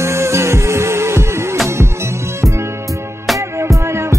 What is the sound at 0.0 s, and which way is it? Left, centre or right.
Music, right.